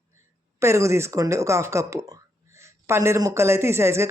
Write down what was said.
పెరుగు తీసుకోండి ఒక హాఫ్ కప్పు. పన్నీర్ ముక్కలు అయితే ఈ సైజుగా.